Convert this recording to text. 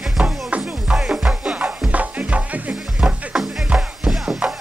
202, hey, hey, yo, hey, yo, hey, hey, hey, yo, yo.